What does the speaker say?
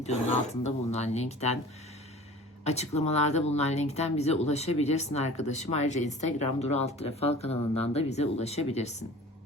Videonun altında bulunan linkten, açıklamalarda bulunan linkten bize ulaşabilirsin arkadaşım. Ayrıca Instagram Duru Fal kanalından da bize ulaşabilirsin.